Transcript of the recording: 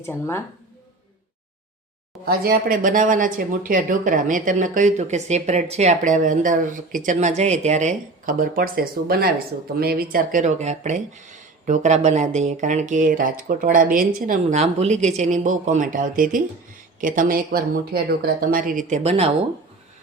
કિચનમાં આજે આપણે બનાવવાના છે મુઠિયા ઢોકળા. મેં તમને કહ્યું હતું કે સેપરેટ છે, આપણે હવે અંદર કિચનમાં જઈએ ત્યારે ખબર પડશે શું બનાવીશું. તો મેં વિચાર કર્યો કે આપણે ઢોકળા બનાવી દઈએ, કારણ કે રાજકોટવાળા બેન છે ને, એનું નામ ભૂલી ગઈ છે, એની બહુ કોમેન્ટ આવતી હતી કે તમે એકવાર મુઠિયા ઢોકળા તમારી રીતે બનાવો.